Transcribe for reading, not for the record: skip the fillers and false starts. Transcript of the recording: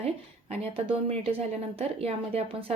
आहे. आणि आता 2 मिनिटे झाल्यानंतर यामध्ये आपण